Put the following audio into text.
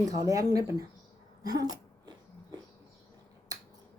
ข้าวแลงเด้อบัดนี้